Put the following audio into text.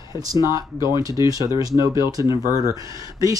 It's not going to do so. There is no built-in inverter. These